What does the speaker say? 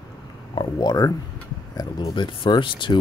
Our water. Add a little bit first to